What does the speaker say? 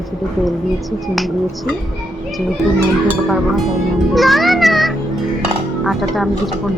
শুধু তেল দিয়েছি, চিনি দিয়েছি। যেহেতু নুন দিতে পারবো না, তাই নুন দিয়েছি। আটাটা আমি কিছুক্ষণ।